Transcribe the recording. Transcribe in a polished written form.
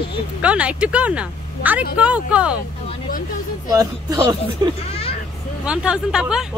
কও না, একটু কও না। আরে কও কও। 1000, তারপর?